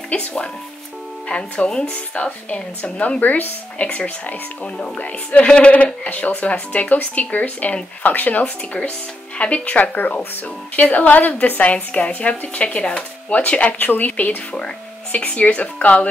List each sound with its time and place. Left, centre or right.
1.6 s speech: left
3.8 s speech: left
9.4 s speech: left
11.7 s speech: left
13.3 s speech: left